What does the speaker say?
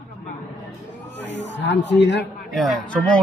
3-4 แล้ว ชั่วโมง